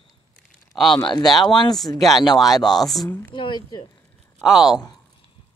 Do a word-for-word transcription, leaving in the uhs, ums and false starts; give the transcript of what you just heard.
Um, that one's got no eyeballs. No, it do. Oh.